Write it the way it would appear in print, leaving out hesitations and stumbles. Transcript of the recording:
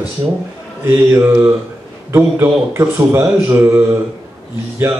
Et donc dans Cœur sauvage, il y a